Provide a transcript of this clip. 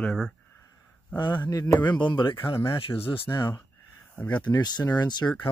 Whatever. I need a new emblem, but it kind of matches this now. I've got the new center insert coming.